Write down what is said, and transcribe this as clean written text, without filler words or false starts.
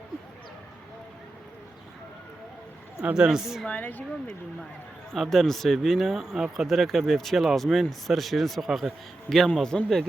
Ev der Dumane jî bû dumane. Ev der Nisêbîn e, ev qedereke bêvçiye li azmên ser Şîrin Soqaqê. Geh mezin be.